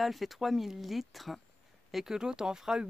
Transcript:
Elle fait 3000 litres et que l'autre en fera